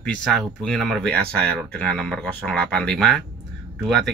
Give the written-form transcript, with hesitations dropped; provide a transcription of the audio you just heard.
Bisa hubungi nomor WA saya lur dengan nomor 085 23.